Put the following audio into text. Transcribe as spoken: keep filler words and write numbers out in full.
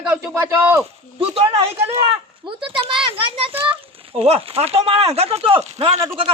કહું છું પાછો. તું તો નહીં કરે. હું તો તમારા અંગાત નતો. ઓહો, આ તો મારા અંગાત હતો. ના નટુ કાકા.